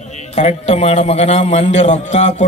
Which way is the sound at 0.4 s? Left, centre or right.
Left.